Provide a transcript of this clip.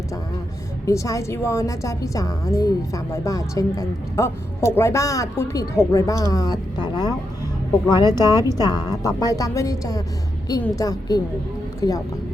จ้า มีชายจีวรนะจ๊ะพี่จ๋านี่300 บาทเช่นกันเออ600 บาทพูดผิด600 บาทแต่แล้ว600นะจ๊ะพี่จ๋าต่อไปตามด้วยนี่จ้ากิ่งจ้ากิ่งเขย่าก่อน